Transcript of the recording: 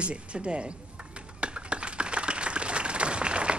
Today.